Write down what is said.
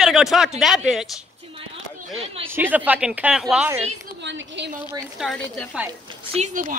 Better go talk to that bitch. To my uncle and my cousin. She's a fucking cunt liar. She's the one that came over and started the fight. She's the one.